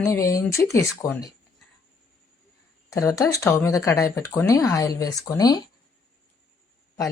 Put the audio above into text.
వేయించి తీసుకోండి. తర్వాత స్టవ్ మీద కడాయి పెట్టుకొని ఆయిల్ వేసుకొని.